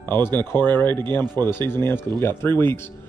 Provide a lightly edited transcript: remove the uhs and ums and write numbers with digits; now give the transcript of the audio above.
I was going to core aerate again before the season ends because we got 3 weeks.